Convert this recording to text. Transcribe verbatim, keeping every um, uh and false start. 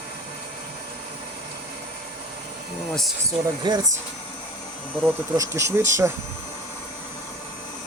Ось сорок герц. Обороти трошки швидше.